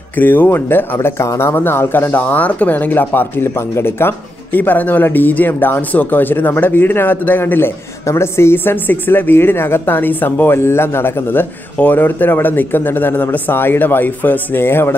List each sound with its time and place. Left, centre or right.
0.1 s speech: left
0.9 s speech: left
1.5 s speech: left
8.0 s speech: left